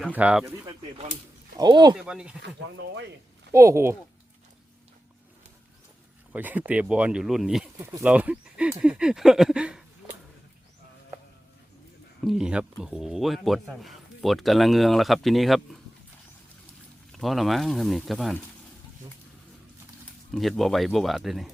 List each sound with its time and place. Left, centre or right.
0.0 s speech: centre
2.0 s speech: centre
2.7 s speech: right
3.5 s speech: centre
6.3 s speech: centre
12.2 s speech: centre
17.1 s speech: centre
20.3 s speech: centre